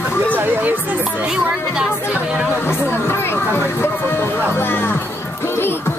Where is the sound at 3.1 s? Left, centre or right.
Left.